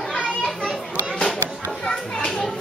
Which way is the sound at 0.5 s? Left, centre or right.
Centre.